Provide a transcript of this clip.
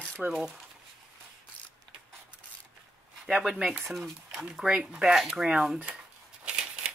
Little, that would make some great background.